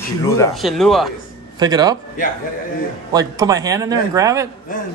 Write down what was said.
Chilura. Chilura. Pick it up? Yeah. Like put my hand in there and grab it?